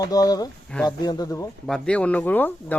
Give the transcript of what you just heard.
দেওয়া যাবে, বাদ দিয়ে আনতে দেবো। বাদ দিয়ে অন্য গরু দেওয়া।